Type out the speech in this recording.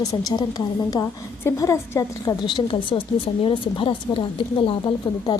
సంచారం కారణంగా సింహరాశి జాతకులకు అదృష్టం కలిసి వస్తుంది. ఈ సమయంలో సింహరాశి వారు ఆర్థికంగా లాభాలు పొందుతారు.